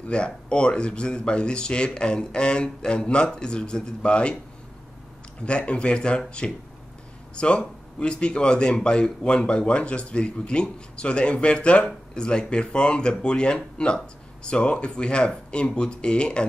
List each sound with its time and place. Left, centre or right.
0.0 s a man's voice: left
5.4 s a man's voice: left